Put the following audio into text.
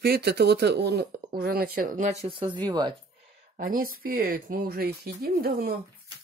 Это вот он уже начал созревать. Они спеют, мы уже их едим давно.